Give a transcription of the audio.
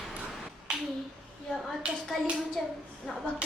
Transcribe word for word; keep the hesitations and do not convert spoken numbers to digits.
Ni, yang atas sekali macam nak bakar.